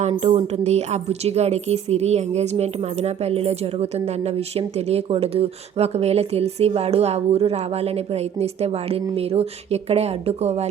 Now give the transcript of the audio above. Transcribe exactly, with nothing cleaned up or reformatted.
అంటూ ఉంటుంది. ఆ బుజ్జిగాడికి సిరి ఎంగేజ్మెంట్ మదనపల్లిలో జరుగుతుందన్న విషయం తెలియకూడదు. ఒకవేళ తెలిసి వాడు ఆ ఊరు రావాలని ప్రయత్నిస్తే వాడిని మీరు ఇక్కడే అడ్డుకోవాలి.